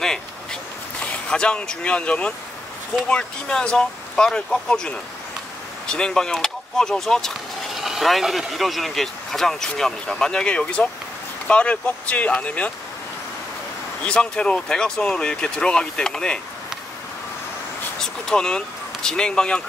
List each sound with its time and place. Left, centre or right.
0.0 s a sound: centre
1.3 s speech: centre
14.0 s speech: centre
18.0 s speech: centre